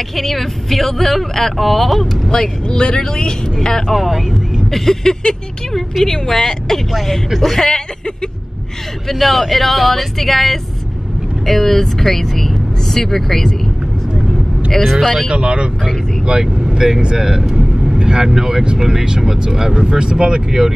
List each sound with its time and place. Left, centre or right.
0.1 s speech: centre
2.3 s a woman's voice: left
4.0 s a woman's voice: centre
9.0 s speech: centre
14.7 s speech: centre
15.0 s speech: centre
15.2 s speech: right